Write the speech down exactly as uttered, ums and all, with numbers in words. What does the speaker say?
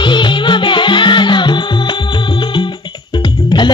Mo bẹ̀ Ọlọ́run.